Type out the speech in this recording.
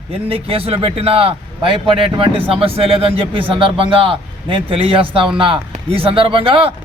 ఎన్ని కేసులు పెట్టినా భయపడేటువంటి సమస్య లేదని చెప్పి సందర్భంగా నేను తెలియజేస్తా ఉన్నా. ఈ సందర్భంగా.